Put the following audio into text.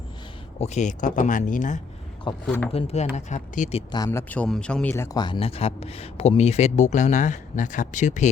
โอเค ก็ประมาณนี้นะ ขอบคุณเพื่อนๆนะครับ ที่ติดตามรับชมช่องมีดและขวานนะครับ ผมมี Facebook แล้วนะครับ ชื่อเพ